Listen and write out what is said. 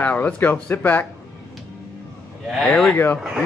Hour. Let's go. Sit back. Yeah. There we go.